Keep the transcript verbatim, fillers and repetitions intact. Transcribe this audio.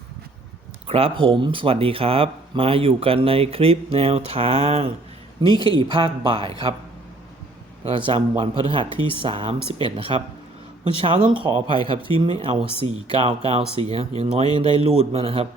ครับผมสวัสดีครับ มาอยู่กันในคลิปแนวทางนิเคอิภาคบ่ายครับ ประจำวันพฤหัสที่ สามสิบเอ็ด นะครับ เมื่อเช้าต้องขออภัยครับที่ไม่เอา สี่เก้าเก้าสี่นะอย่างน้อยยังได้รูดมานะครับ